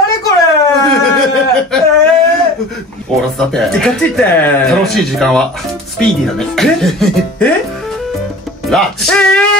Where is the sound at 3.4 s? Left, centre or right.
Centre.